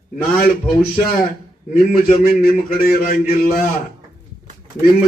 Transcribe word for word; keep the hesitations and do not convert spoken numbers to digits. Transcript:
ನಾಳೆ ಬಹುಶಃ ನಿಮ್ಮ ಜಮೀನ್ ನಿಮ್ಮ ಕಡೆ ಇರಂಗಿಲ್ಲ. ನಿಮ್ಮ.